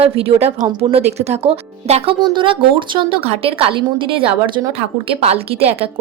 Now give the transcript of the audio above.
ভিডিওটা সম্পূর্ণ দেখতে থাকো। দেখো বন্ধুরা, গৌরচন্দ্র ঘাটের কালী মন্দিরে যাওয়ার জন্য ঠাকুরকে পালকিতে এক এক করে।